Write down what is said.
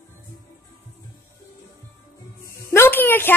Milking a cow.